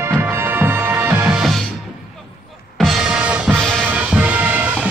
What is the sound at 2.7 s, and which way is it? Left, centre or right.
Music, centre.